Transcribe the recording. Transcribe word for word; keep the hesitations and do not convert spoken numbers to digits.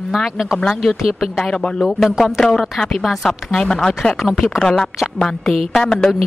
ណាចនិងកម្លាំងយោធាពេញដៃរបស់លោកនឹងគាំទ្ររដ្ឋាភិបាលសព្វថ្ងៃមិនឲ្យធ្លាក់ក្នុងភាពក្រឡាប់ចាក់បានទេតែមិនដូចនេះ។